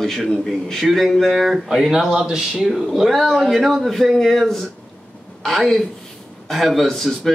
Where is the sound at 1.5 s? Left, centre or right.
Centre.